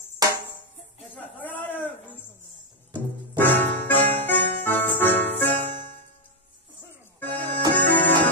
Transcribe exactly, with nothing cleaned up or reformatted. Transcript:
త్వరగా.